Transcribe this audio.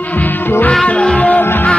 So